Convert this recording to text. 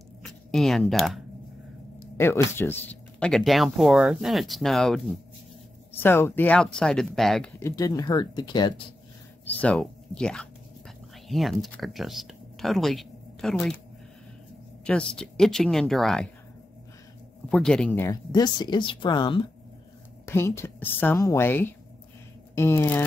And it was just like a downpour. Then it snowed. And so the outside of the bag, it didn't hurt the kids. So, yeah. But my hands are just totally, totally just itching and dry. We're getting there. This is from Paint Some Way. And